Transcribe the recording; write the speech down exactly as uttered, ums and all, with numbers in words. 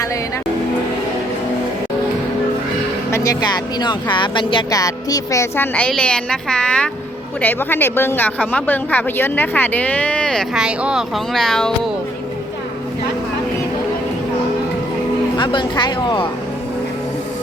เลยนะ บรรยากาศพี่น้องคะบรรยากาศที่แฟชั่นไอแลนด์นะคะ ผู้ใดบ่คันได้เบิงอ่ะเขามาเบิงภาพยนตร์นะคะเด้อคายอ้อของเรา มาเบิงคายอ้อ